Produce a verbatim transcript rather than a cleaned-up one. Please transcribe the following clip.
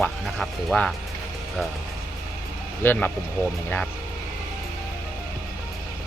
วะนะครับ หรือว่า เอ่อ เลื่อนมาปุ่ม home อย่างนี้นะครับ